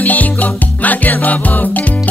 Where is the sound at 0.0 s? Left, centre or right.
Left.